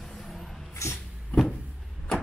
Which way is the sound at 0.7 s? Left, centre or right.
Left.